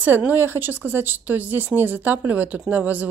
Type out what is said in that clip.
Но я хочу сказать, что здесь не затапливает, тут на возвышенности.